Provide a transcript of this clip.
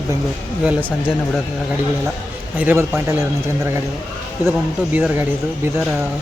ಬೆಂಗಳೂರು ಇವೆಲ್ಲ ಸಂಜೆನೇ ಬಿಡೋದು ಗಾಡಿಗಳೆಲ್ಲ. ಹೈದರಾಬಾದ್ ಪಾಯಿಂಟಲ್ಲಿ ನಿಂತ್ಕೊಂಡಿರೋ ಗಾಡಿಗಳು. ಇದು ಬಂದ್ಬಿಟ್ಟು ಬೀದರ್ ಗಾಡಿ. ಇದು ಬೀದರ್.